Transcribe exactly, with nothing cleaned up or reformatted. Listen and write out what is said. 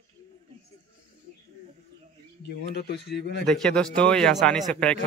गेहूं तो देखिए दोस्तों, ये आसानी से पैक।